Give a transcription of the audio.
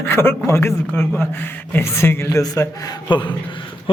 Korkma kızım, korkma. Evet sevgili dostlar. Oh.